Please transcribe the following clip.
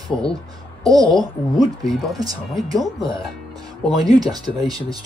Full, or would be by the time I got there. Well, my new destination is